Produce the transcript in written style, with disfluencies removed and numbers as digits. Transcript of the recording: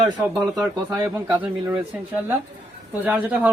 সব ভালো তার কথা এবং কাজে মিল রয়েছে ইনশাআল্লাহ। তো যার যেটা ভালো।